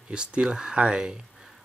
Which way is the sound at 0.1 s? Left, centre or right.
Centre.